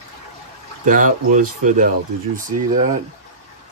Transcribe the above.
That was Fidel. Did you see that?